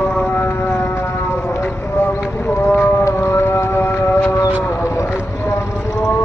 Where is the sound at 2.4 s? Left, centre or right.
Left.